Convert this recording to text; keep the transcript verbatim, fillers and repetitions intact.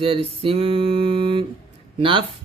সিম Naf.